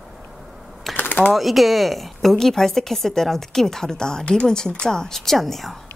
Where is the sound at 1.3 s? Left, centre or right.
Centre.